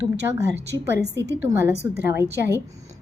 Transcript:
तुमच्या घरची परिस्थिती तुम्हाला सुधारवायची आहे.